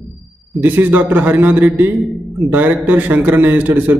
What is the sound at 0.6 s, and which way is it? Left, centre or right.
A man's voice, right.